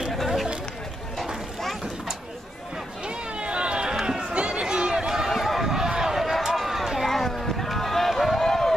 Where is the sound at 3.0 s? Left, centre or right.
Right.